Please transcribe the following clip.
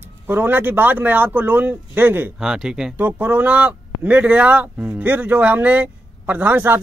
Corona के बाद मैं आपको लोन देंगे। हाँ ठीक है। तो कोरोना मिट गया। फिर जो है हमने प्रधान साहब।